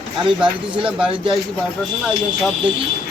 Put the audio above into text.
আমি বাড়িতে ছিলাম, বাড়িতে আইছি 12টার সময়, আইসে সব দেখি।